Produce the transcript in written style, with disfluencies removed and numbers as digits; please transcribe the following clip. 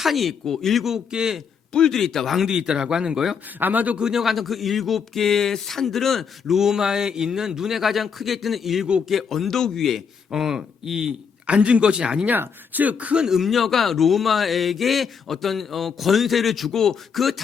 산이 있고 7개의 뿔들이 있다, 왕들이 있다라고 하는 거예요. 아마도 그녀가 앉은 그 7개의 산들은 로마에 있는 눈에 가장 크게 띄는 7개의 언덕 위에 앉은 것이 아니냐. 즉 큰 음녀가 로마에게 어떤 권세를 주고 그